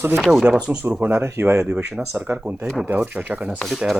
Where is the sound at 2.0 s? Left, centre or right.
Right.